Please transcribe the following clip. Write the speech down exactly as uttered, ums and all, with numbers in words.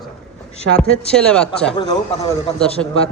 সাথে ছেলে বাচ্চা। দর্শক।